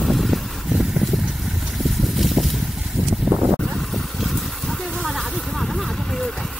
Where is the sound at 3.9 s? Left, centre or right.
Centre.